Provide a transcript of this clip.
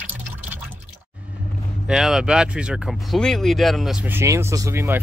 Now the batteries are completely dead on this machine, so this will be my